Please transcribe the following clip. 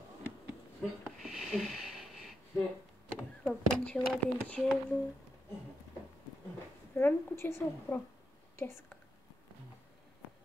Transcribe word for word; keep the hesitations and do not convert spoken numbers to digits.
Să pun ceva de genul. N-am cu ce să o protesc.